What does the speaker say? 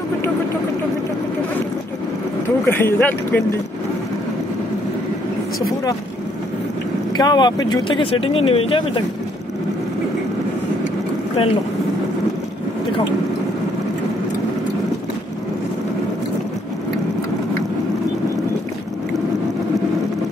थूक रही है गंदी। सफूरा क्या हुआ, आपके जूते की सेटिंग ही नहीं हुई क्या अभी तक? पहन लो, दिखाओ।